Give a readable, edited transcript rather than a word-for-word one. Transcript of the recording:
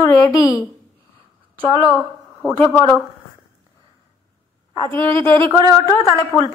Ready, চলো উঠে পড়ো। আজকে যদি দেরি করে ওঠো তাহলে ফুল।